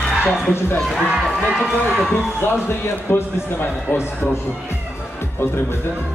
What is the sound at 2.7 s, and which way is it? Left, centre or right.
A man's voice, left.